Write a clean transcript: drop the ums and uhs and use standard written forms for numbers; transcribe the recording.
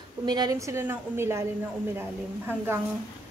Umilalim sila ng umilalim ng umilalim hanggang